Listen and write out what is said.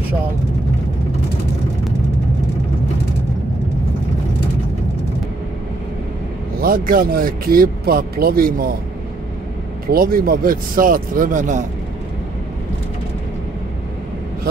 Šalim. Lagano ekipa, plovimo već sat vremena.